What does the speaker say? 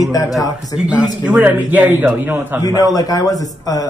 That toxic You know what I mean? There you go. You know what I'm talking about. You know, like I was a